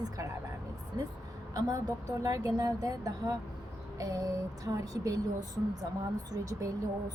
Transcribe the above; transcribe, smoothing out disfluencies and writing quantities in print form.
Karar vermelisiniz. Ama doktorlar genelde daha tarihi belli olsun, zamanı süreci belli olsun.